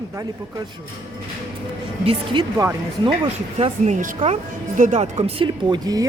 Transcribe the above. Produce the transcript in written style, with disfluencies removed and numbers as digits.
Далі покажу. Бісквіт Барні. Знову ж ця знижка з додатком Сільпо діє.